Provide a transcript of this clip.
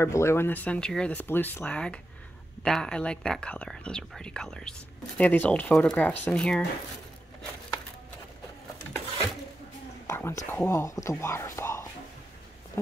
Blue in the center here, this blue slag. That, I like that color. Those are pretty colors. They have these old photographs in here. That one's cool with the waterfall.